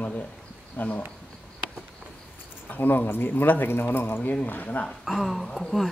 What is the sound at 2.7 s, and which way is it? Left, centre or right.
Speech, left.